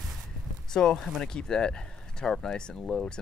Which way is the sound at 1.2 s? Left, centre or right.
Centre.